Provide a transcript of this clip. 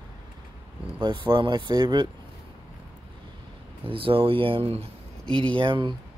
By far my favorite. This OEM EDM.